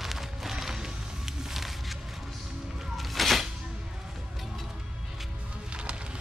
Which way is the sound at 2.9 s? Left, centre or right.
Centre.